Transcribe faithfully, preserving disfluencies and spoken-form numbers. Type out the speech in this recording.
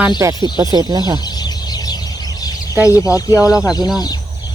มาณแปดสิบเปอร์เซ็นต์แล้วค่ะ ใกล้จะพอเกี่ยวแล้วค่ะพี่น้อง